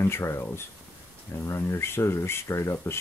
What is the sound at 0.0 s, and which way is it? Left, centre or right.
Speech, left.